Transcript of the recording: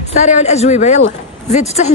سارعوا الأجوبة، يلا زيد فتح.